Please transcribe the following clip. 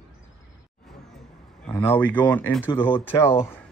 And now we going into the hotel.